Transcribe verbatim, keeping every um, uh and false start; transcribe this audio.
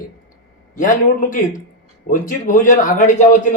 या निवडणुकीत वंचित बहुजन आघाडीच्या वतीनं.